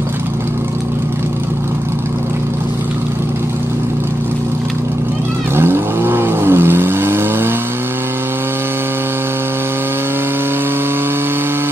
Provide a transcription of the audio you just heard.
(no speech)